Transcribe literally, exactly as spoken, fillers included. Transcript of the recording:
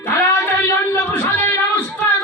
তাড়াতাড়ি অন্ন প্রসাদের ব্যবস্থা।